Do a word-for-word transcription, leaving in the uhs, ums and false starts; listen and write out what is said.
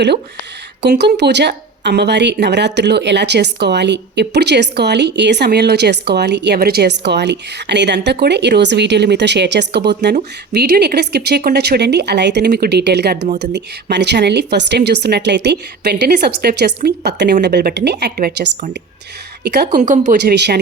కుంకుమ పూజ అమ్మవారి నవరాత్రుల్లో ఎలా చేసుకోవాలి, ఎప్పుడు చేసుకోవాలి, ఏ సమయంలో చేసుకోవాలి, ఎవరు చేసుకోవాలి అనేదంతా కూడా ఈరోజు వీడియోలో మీతో షేర్ చేసుకోబోతున్నాను. వీడియోని ఎక్కడ స్కిప్ చేయకుండా చూడండి, అలా అయితేనే మీకు డీటెయిల్గా అర్థమవుతుంది. మన ఛానల్ని ఫస్ట్ టైం చూస్తున్నట్లయితే వెంటనే సబ్స్క్రైబ్ చేసుకుని పక్కనే ఉన్న బెల్ బటన్ని యాక్టివేట్ చేసుకోండి. ఇక కుంకుమ పూజ విషయానికి.